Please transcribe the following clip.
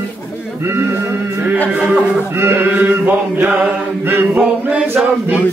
Buvons bien, buvons mes amis.